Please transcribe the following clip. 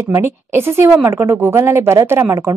ಮಾಡಿ SSEO ಮಾಡ್ಕೊಂಡು ಗೂಗಲ್ನಲ್ಲಿ ಬರೋ ತರ ಮಾಡ್ಕೊಂಡು.